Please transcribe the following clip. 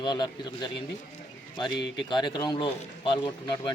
నివాళులు అర్పించడం జరిగింది. మరి ఇటు కార్యక్రమంలో పాల్గొంటున్నటువంటి.